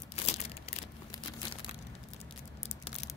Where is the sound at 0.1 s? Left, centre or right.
Left.